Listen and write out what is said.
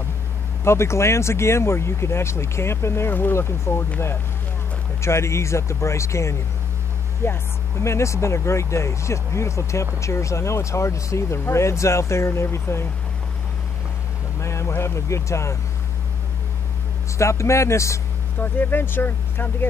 Public lands again where you can actually camp in there, and we're looking forward to that. Yeah. And try to ease up the Bryce Canyon. Yes. But man, this has been a great day. It's just beautiful temperatures. I know it's hard to see the reds out there and everything. But man, we're having a good time. Stop the madness. Start the adventure. Time to get